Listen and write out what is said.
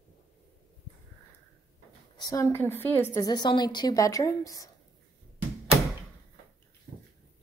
So I'm confused. Is this only 2 bedrooms?